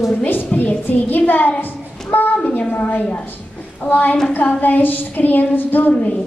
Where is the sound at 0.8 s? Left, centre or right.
Left.